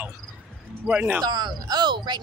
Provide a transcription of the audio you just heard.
Right now. Song. Oh, right.